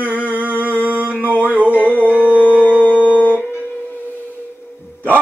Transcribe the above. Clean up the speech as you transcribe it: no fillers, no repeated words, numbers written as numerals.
のよ。